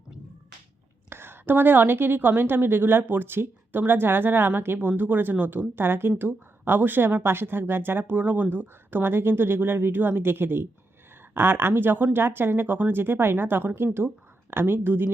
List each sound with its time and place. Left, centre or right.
1.1 s a woman's voice: right